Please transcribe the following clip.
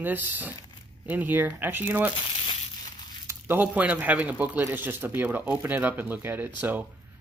This in here. Actually, you know what? The whole point of having a booklet is just to be able to open it up and look at it. So